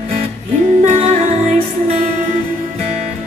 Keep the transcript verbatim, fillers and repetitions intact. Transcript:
In my sleep.